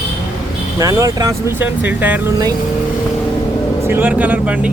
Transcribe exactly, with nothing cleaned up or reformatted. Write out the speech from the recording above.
Manual transmission, సిల్ టైర్లు ఉన్నాయి. Silver colour బండి.